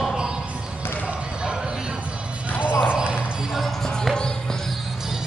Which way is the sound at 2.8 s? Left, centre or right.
Right.